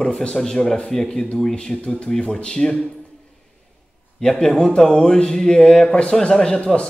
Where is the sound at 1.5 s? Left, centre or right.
Left.